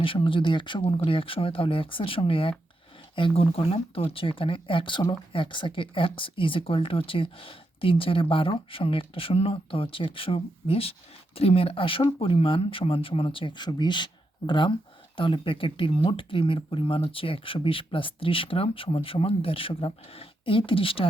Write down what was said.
সঙ্গে যদি 100 গুণ করি 100 হয়, তাহলে এক্সের সঙ্গে এক এক গুণ করলাম, তো হচ্ছে এখানে এক্স হলো, এক্স একে x is equal to হচ্ছে 3 4 12, সঙ্গে একটা শূন্য, তো হচ্ছে 120। ক্রিমের আসল পরিমাণ সমান সমান হচ্ছে 120 গ্রাম। তাহলে প্যাকেটটির মোট ক্রিমের পরিমাণ হচ্ছে 120 প্লাস 30 গ্রাম সমান সমান 150 গ্রাম। এই 30টা।